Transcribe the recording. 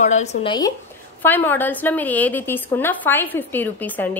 Models ఉన్నాయి. 5 మోడల్స్లో మీరు ఏది తీసుకున్నా 550 రూపీస్ అండి.